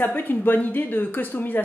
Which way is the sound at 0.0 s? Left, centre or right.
Left.